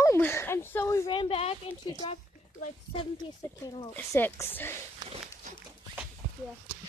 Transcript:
Home. And so we ran back and she dropped like 7 pieces of cantaloupe. 6. Yeah.